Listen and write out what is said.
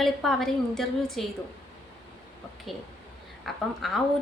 നിങ്ങളിപ്പോൾ അവരെ ഇന്റർവ്യൂ ചെയ്തു, ഓക്കെ. അപ്പം ആ ഒരു